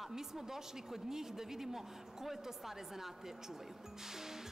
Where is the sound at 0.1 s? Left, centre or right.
Centre.